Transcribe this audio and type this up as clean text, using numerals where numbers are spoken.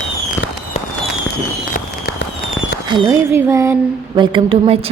Hello everyone, welcome to my